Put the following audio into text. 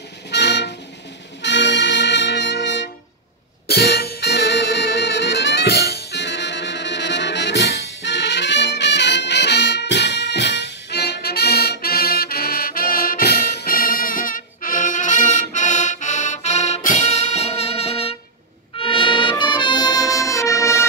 (no speech)